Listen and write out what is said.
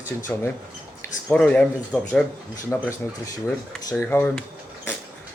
Cięciony. Sporo jem, więc dobrze. Muszę nabrać na jutro siły. Przejechałem.